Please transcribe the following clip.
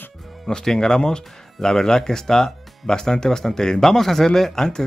Unos 100 gramos. La verdad que está bastante, bastante bien. Vamos a hacerle, antes.